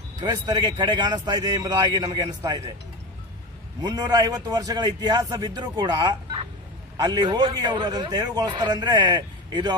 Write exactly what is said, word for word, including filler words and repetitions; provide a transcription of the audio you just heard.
ಕ್ರೈಸ್ತರಿಗೆ ಕಡೆಗಾಣಿಸ್ತಾ ಇದೆ ಎಂಬುದಾಗಿ ನಮಗೆ ಅನಿಸ್ತಾ ಇದೆ. ಮುನ್ನೂರ ಐವತ್ತು ವರ್ಷಗಳ ಇತಿಹಾಸವಿದ್ದರೂ ಕೂಡ ಅಲ್ಲಿ ಹೋಗಿ ಅವರು ಅದನ್ನು ತೆರವುಗೊಳಿಸ್ತಾರಂದ್ರೆ ಇದು.